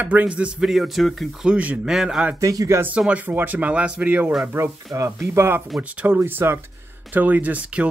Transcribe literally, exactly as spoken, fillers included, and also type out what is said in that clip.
That brings this video to a conclusion. Man, I thank you guys so much for watching my last video where I broke uh, Bebop, which totally sucked, totally just killed.